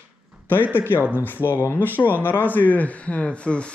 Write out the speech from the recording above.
Та й таке, одним словом. Ну що, наразі це.